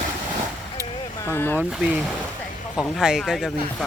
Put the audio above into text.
ฝั่งโน้นมี ของไทยก็จะมีฝั่ง